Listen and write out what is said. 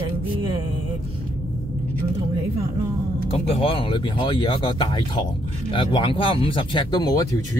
啲嘅，唔同起法咯。咁佢可能裏邊可以有一個大堂，橫跨50尺都冇一條柱。